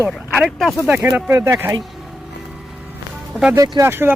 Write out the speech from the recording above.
আরেকটা আছে দেখেন, আপনারা দেখাই, ওটা দেখলে আসলে।